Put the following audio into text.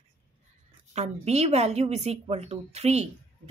and b value is equal to 3,